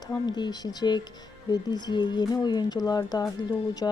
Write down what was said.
Tam değişecek ve diziye yeni oyuncular dahil olacak.